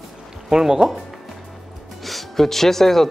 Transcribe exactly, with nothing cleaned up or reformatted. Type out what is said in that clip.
오늘 먹어? 그 지에스에서.